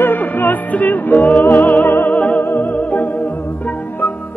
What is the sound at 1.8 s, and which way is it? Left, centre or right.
Music, left.